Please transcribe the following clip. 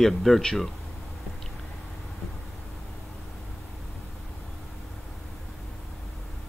A virtue.